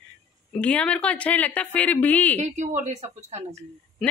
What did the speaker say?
घिया मेरे को अच्छा नहीं लगता, फिर भी। फिर क्यों बोल रही है सब कुछ खाना चाहिए?